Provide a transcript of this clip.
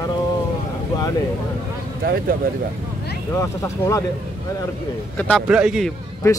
Karo mbokane. Cah wedok berarti, Pak. Ya sisa sekolah dek RB. Ketabrak iki bis.